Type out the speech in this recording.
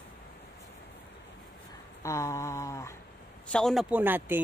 Sa una po nating